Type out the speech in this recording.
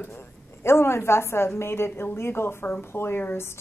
Illinois VESSA made it illegal for employers